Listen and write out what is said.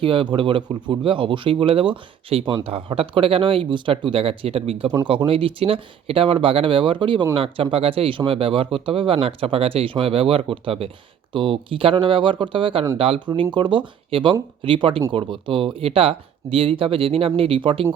কীভাবে ভরে ভরে ফুল ফুটবে অবশ্যই বলে দেবো সেই পন্থা। হঠাৎ করে কেন এই বুস্টার 2 দেখাচ্ছি, এটার বিজ্ঞাপন কখনোই দিচ্ছি না। এটা আমার বাগানে ব্যবহার করি এবং নাকচাম্পা গাছে এই সময় ব্যবহার করতে হবে বা নাকচাপা গাছে এই সময় ব্যবহার করতে হবে। তো কী কারণে ব্যবহার করতে হবে? কারণ ডাল প্রুনিং করব এবং রিপটিং করব। তো এটা দিয়ে দিতে হবে যেদিন আপনি রিপটিং।